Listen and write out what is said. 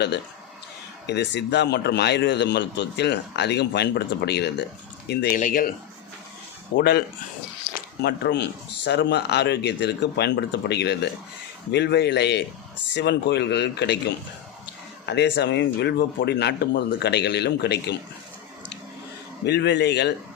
இது சித்தா மற்றும் ஆயுர்வேத மருத்துவத்தில் அதிகம் பயன்படுத்தப்படுகிறது. இந்த இலைகள் உடல் மற்றும் சரும ஆரோக்கியத்திற்கு பயன்படுத்தப்படுகிறது. வில்வ இலையை சிவன் கோயில்களில் கிடைக்கும். அதே சமயம் வில்வ பொடி நாட்டு மருந்து கடைகளிலும் கிடைக்கும். வில்வ இலைகள்.